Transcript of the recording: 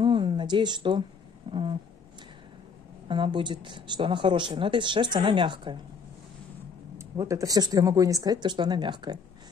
Надеюсь, что она будет, что она хорошая. Но эта шерсть, она мягкая. Вот это все, что я могу не сказать, то, что она мягкая.